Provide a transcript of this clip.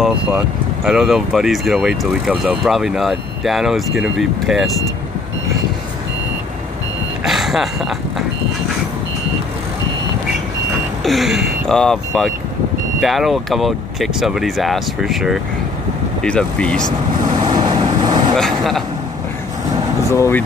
Oh fuck. I don't know if Buddy's gonna wait till he comes out. Probably not. Dano's gonna be pissed. Oh fuck. Dano will come out and kick somebody's ass for sure. He's a beast. This is what we